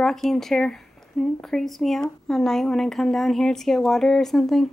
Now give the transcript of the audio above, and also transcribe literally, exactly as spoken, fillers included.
Rocking chair. It creeps me out at night when I come down here to get water or something.